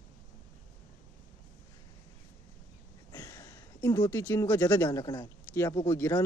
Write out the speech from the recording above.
इन 2-3 चीज़ों का ज़्यादा ध्यान रखना है कि आपको कोई गिरा।